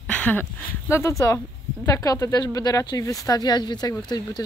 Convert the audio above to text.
No to co? Dakotę też będę raczej wystawiać, więc jakby ktoś był też